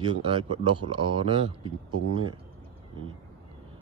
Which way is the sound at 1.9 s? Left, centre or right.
Right.